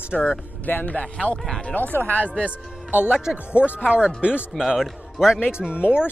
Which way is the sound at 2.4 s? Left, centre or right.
Right.